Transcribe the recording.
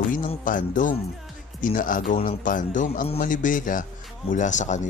Ng fandom. Inaagaw ng fandom ang manibela mula sa kanila.